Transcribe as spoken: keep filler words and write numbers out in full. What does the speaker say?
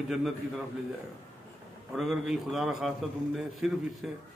जन्नत की तरफ ले जाएगा। और अगर कहीं खुदा न खास्ता तुमने सिर्फ इससे।